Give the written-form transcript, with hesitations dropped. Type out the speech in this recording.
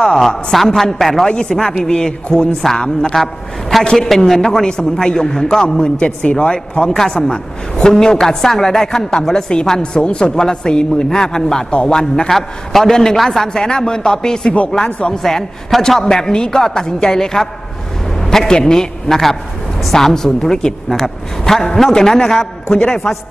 3,825 PV คูณ 3 นะครับ ถ้าคิดเป็นเงินถ้ากรณีสมุนไพรยงเหิงก็ 17,400 พร้อมค่าสมัคร คุณมีโอกาสสร้างรายได้ขั้นต่ำวันละ 4,000 สูงสุดวันละ 45,000 บาทต่อวันนะครับ ต่อเดือน1,350,000ต่อปี 16 ล้าน2แสนถ้าชอบแบบนี้ก็ตัดสินใจเลยครับ แพ็กเกจนี้นะครับ30ธุรกิจนะครับถ้านอกจากนั้นนะครับ คุณจะได้ fast